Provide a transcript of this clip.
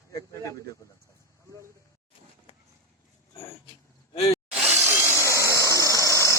এক মিনিটে ভিডিও করলাম।